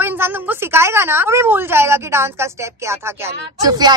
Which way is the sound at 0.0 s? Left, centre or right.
Centre.